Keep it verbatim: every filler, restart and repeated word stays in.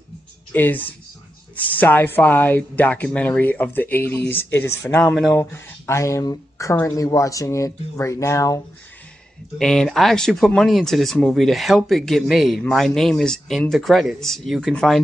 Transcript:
is sci-fi documentary of the eighties. It is phenomenal. I am currently watching it right now. And I actually put money into this movie to help it get made. My name is in the credits. You can find